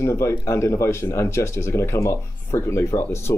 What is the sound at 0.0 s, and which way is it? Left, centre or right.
Speech, left.